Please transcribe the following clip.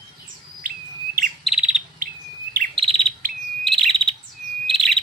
(no speech)